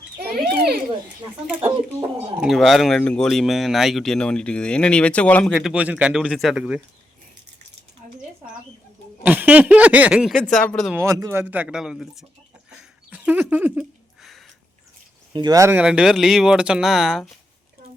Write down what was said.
இங்கே பாருங்க, ரெண்டு கோழியுமே. நாய்க்குட்டி என்ன பண்ணிட்டு இருக்குது? என்ன நீ வச்ச குழம்பு கெட்டு போச்சுன்னு கண்டுபிடிச்சிச்சா இருக்குது. எங்கே சாப்பிடுது? மோந்து பார்த்து டக்குனால வந்துருச்சு. இங்கே பாருங்க, ரெண்டு பேரும் லீவ் ஓட சொன்னா.